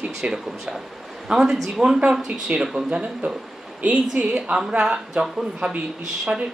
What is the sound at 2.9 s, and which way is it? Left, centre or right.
A woman's voice, right.